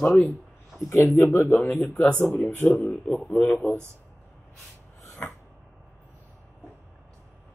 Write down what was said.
בריא, יקרא להתגבר גם נגד כעסו ולמשול ולא לכעוס.